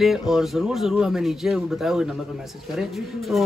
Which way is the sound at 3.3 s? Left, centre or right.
Centre.